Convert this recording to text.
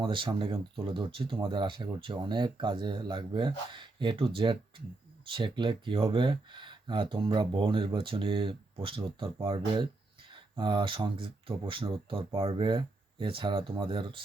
তোমাদের সামনে কিন্তু তুলে ধরছি। তোমাদের আশা করছি অনেক কাজে লাগবে। A to Z শিখলে কী হবে, তোমরা বহু নির্বাচনী প্রশ্নের উত্তর পারবে, সংক্ষিপ্ত প্রশ্নের উত্তর পারবে। এছাড়া তোমাদের।